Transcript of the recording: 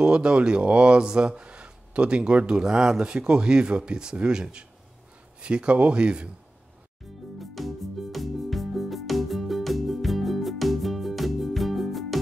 Toda oleosa, toda engordurada, fica horrível a pizza, viu, gente? Fica horrível.